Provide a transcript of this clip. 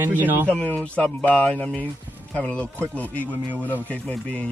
You know, coming, stopping by, you know what I mean? Having a little quick little eat with me or whatever the case may be.